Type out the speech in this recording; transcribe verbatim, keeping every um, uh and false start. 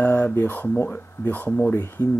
بخمرهن.